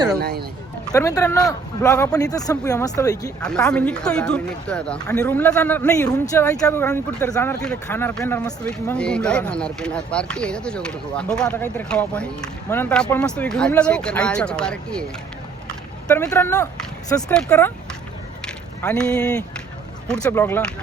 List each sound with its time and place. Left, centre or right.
0.2 s a man's voice: right
0.9 s speech: centre
16.0 s speech: centre
18.4 s a sound: centre
20.1 s speech: centre